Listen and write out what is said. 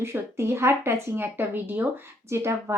সত্যি heart touching একটা video, যেটা।